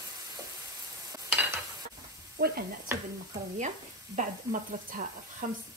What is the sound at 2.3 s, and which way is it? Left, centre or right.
Stir, right.